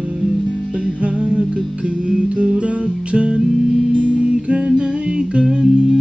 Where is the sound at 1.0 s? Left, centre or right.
Right.